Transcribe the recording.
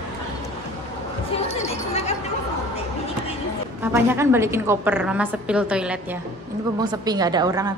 Papanya kan balikin koper, mama sepil toilet ya. Ini mumpung sepi nggak ada orang.